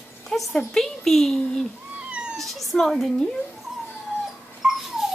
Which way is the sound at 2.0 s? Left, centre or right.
Centre.